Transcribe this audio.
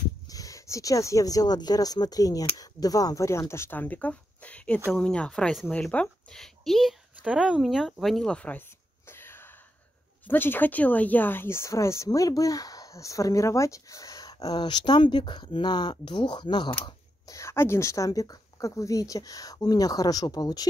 Сейчас я взяла для рассмотрения два варианта штамбиков. Это у меня Фрайс Мельба и вторая у меня Ванила Фрайс. Значит, хотела я из Фрайс Мельбы сформировать штамбик на двух ногах. Один штамбик, как вы видите, у меня хорошо получился.